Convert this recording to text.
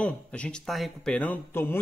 A gente está recuperando, estou muito.